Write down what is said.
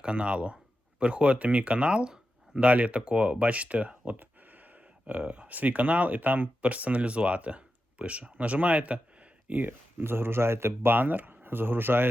Каналу. Переходите в мій канал, далі тако, бачите, от свій канал, і там персоналізувати пише. Нажимаєте і загружаєте банер, загружаєте.